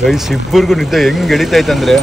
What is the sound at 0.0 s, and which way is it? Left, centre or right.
Speech, centre.